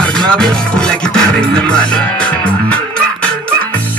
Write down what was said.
Armado con la guitarra en la mano.